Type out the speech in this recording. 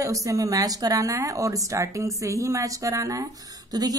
उससे हमें मैच कराना है और स्टार्टिंग से ही मैच कराना है। तो देखिए।